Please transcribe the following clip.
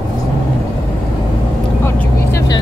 Oczywiście.